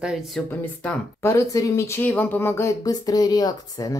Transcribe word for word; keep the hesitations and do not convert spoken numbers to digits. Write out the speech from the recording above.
Все по местам. По рыцарю мечей вам помогает быстрая реакция на